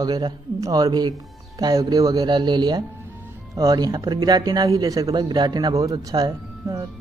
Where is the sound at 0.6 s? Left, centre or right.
Right.